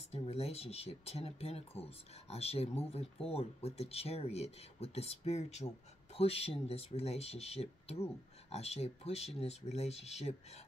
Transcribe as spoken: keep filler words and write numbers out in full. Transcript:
Relationship, Ten of Pentacles, Ashe, moving forward with the Chariot, with the spiritual, pushing this relationship through. Ashe, pushing this relationship.